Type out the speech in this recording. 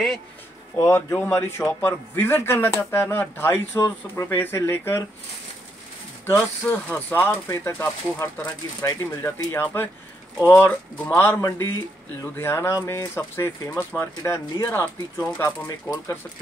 और जो हमारी शॉप पर विजिट करना चाहता है ना, 250 रुपए से लेकर 10,000 रुपए तक आपको हर तरह की वैरायटी मिल जाती है यहाँ पर। और घुमार मंडी लुधियाना में सबसे फेमस मार्केट है, नियर आरती चौक। आप हमें कॉल कर सकते।